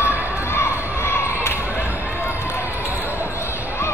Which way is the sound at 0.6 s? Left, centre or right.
Left.